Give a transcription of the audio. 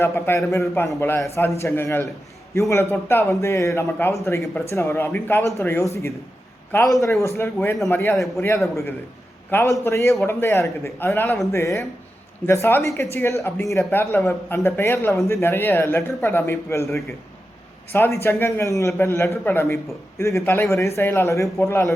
10,000 பேர் இருப்பாங்க போல் சாதி சங்கங்கள். இவங்களை தொட்டால் வந்து நம்ம காவல்துறைக்கு பிரச்சனை வரும் அப்படின்னு காவல்துறை யோசிக்குது. காவல்துறை ஒரு சிலருக்கு உயர்ந்த மரியாதை கொடுக்குது. காவல்துறையே உடந்தையாக இருக்குது. அதனால் வந்து இந்த சாதி கட்சிகள் அப்படிங்கிற பேரில் அந்த பெயரில் வந்து நிறைய லெட்டர் பேட் அமைப்புகள் இருக்குது. சாதி சங்கங்கள் பேர் லெட்டர் பேட் அமைப்பு. இதுக்கு தலைவர், செயலாளர், பொருளாளர்.